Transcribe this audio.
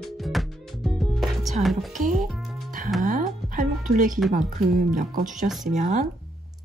자, 이렇게 다 팔목 둘레 길이만큼 엮어주셨으면